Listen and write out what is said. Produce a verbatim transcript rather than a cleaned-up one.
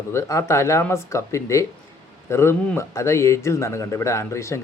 ആ തലാമസ് കപ്പിന്റെ റിം, അതായത് എജിൽ നിന്നാണ് കണ്ടത്. ഇവിടെ ആൻഡ്രീഷ്യം.